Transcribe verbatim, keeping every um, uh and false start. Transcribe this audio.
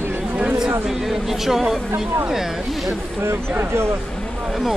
В принципі, нічого, ні, ні, ні, В пределах. Ну,